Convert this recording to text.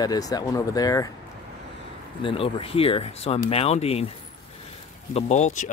That is that one over there, and then over here. So I'm mounding the mulch